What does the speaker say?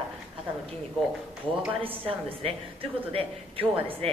肩の筋肉をこわばりしちゃうんですね。ということで今日はですね、